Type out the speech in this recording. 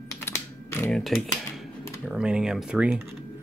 You're going to take your remaining M3.